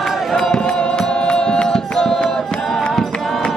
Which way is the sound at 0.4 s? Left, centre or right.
Centre.